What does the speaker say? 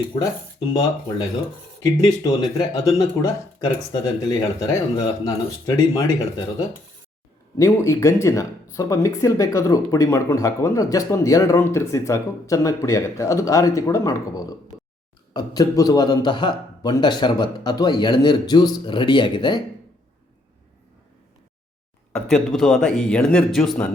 ಕೂಡ ತುಂಬ ಒಳ್ಳೆಯದು. ಕಿಡ್ನಿ ಸ್ಟೋನ್ ಇದ್ದರೆ ಅದನ್ನು ಕೂಡ ಕರಗಿಸ್ತದೆ ಅಂತೇಳಿ ಹೇಳ್ತಾರೆ. ಒಂದು ನಾನು ಸ್ಟಡಿ ಮಾಡಿ ಹೇಳ್ತಾ ಇರೋದು. ನೀವು ಈ ಗಂಜಿನ ಸ್ವಲ್ಪ ಮಿಕ್ಸಿಯಲ್ಲಿ ಬೇಕಾದರೂ ಪುಡಿ ಮಾಡ್ಕೊಂಡು ಹಾಕುವಂದ್ರೆ ಜಸ್ಟ್ ಒಂದು 2 ರೌಂಡ್ ತಿರುಗಿಸಿದ ಸಾಕು, ಚೆನ್ನಾಗಿ ಪುಡಿ ಆಗುತ್ತೆ. ಅದು ಆ ರೀತಿ ಕೂಡ ಮಾಡ್ಕೋಬೋದು. ಅತ್ಯದ್ಭುತವಾದಂತಹ ಬೊಂಡ ಶರ್ಬತ್ ಅಥವಾ ಎಳನೀರು ಜ್ಯೂಸ್ ರೆಡಿಯಾಗಿದೆ. ಅತ್ಯದ್ಭುತವಾದ ಈ ಎಳನೀರು ಜ್ಯೂಸ್ನ.